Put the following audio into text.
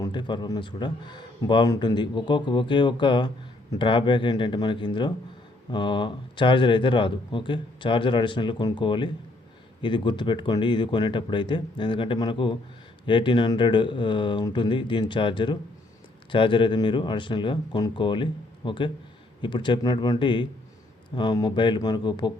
బాగుంటాయి, పర్ఫార్మెన్స్ కూడా బాగుంటుంది. ఒకే ఒక్క డ్రాబ్యాక్ ఏంటంటే మనకి ఇందులో ఛార్జర్ అయితే రాదు. Okay, charger additional కొనుక్కోవాలి, ఇది గుర్తుపెట్టుకోండి ఇది కొనేటప్పుడు అయితే. ఎందుకంటే మనకు 1800 ఉంటుంది దీని ఛార్జర్ అయితే మీరు అడిషనల్గా కొనుక్కోవాలి. ఓకే, ఇప్పుడు చెప్పినటువంటి మొబైల్ మనకు.